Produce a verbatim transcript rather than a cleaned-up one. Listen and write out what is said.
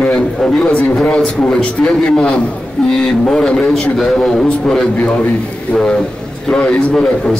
Obilazim Hrvatsku već tjednima i moram reći da evo u usporedbi ovih e, troje izbora koji